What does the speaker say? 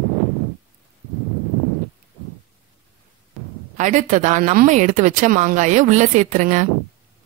அடுத்ததா நம்ம எடுத்து வச்ச மாங்காயை உள்ள சேர்த்துருங்க.